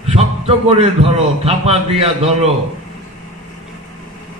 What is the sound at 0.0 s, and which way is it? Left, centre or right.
A man's voice, centre.